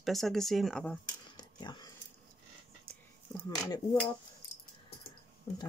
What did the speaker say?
Besser gesehen, aber ja. Machen wir meine Uhr ab und dann.